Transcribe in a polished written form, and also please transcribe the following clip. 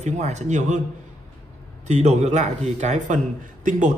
Phía ngoài sẽ nhiều hơn. Thì đổ ngược lại thì cái phần tinh bột.